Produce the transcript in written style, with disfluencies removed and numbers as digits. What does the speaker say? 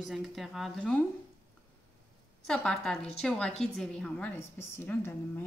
Ենք տեղադրում։ Սա պարտադիր չէ, ուղղակի ձևի համար այսպես սիրուն դնում։